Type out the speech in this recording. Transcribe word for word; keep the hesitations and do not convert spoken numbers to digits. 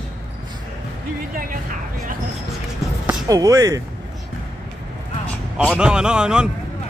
พี่วิทย์ยังจะถามอีกนะ โอ้ย ออกนนออกนนออกนน